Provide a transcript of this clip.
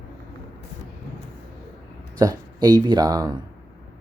자, AB랑.